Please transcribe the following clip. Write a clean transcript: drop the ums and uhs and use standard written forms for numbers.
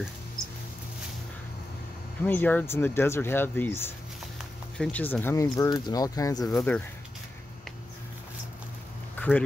How many yards in the desert have these finches and hummingbirds and all kinds of other critters?